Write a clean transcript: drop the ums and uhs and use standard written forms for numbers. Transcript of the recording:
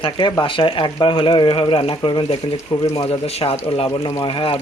থাকে। বাসায় একবার হলেও এভাবে রান্না করবেন, দেখবেন যে খুবই মজাদার স্বাদ ও লাবণ্যময় হয়। আর